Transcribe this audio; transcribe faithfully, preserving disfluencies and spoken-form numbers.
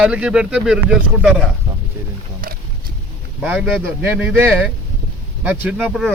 అలికి పెడితే మీరు చేసుకుంటారా? బాగలేదు. నేను ఇదే నా చిన్నప్పుడు.